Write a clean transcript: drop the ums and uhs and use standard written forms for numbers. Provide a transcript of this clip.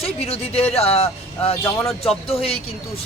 বিরোধীদের জমানত জব্দ হয়েই কিন্তু।